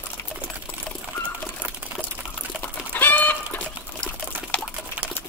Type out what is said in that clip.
(no speech)